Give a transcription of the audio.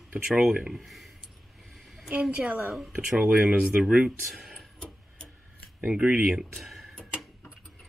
Petroleum. And Jello. Petroleum is the root ingredient.